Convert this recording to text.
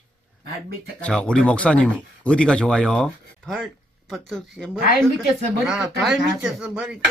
발 밑에까지. 자, 우리 목사님 어디가 좋아요? 발부터 발 밑에서 머리 끝까지 발 다 밑에서 머리.